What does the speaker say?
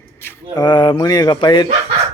มื้อนี้ก็ไป